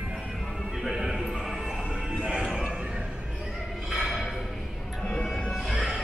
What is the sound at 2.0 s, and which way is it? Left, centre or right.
Music, centre.